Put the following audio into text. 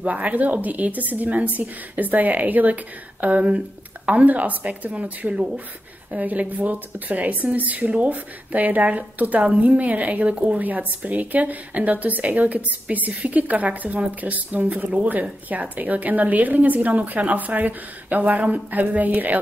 Waarden, op die ethische dimensie, is dat je eigenlijk andere aspecten van het geloof, gelijk bijvoorbeeld het verrijzenisgeloof, dat je daar totaal niet meer eigenlijk over gaat spreken en dat dus eigenlijk het specifieke karakter van het christendom verloren gaat eigenlijk. En dat leerlingen zich dan ook gaan afvragen, ja, waarom hebben wij hier